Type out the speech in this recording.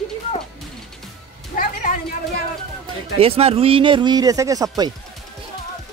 यसमा रुई नै रुई रहेछ के सबै।